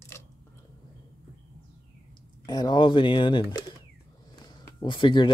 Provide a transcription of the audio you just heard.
Add all of it in and we'll figure it